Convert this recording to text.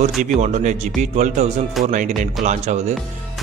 4 GB 128 GB 12,499க்கு launch ஆகுது.